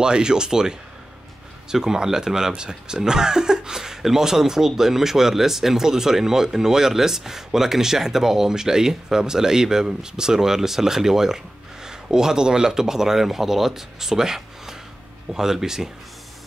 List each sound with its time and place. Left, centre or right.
0.0 s speech: centre